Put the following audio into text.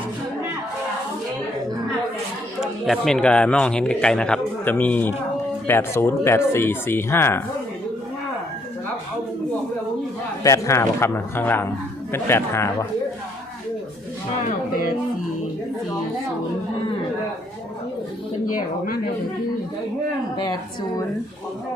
แอดมินก็มองเห็นไกลๆนะครับ จะมี 80 84 45 85บ่ครับข้างล่างเป็น 85บ่ 984405เพิ่นแยกออกมาแล้วก็คือ80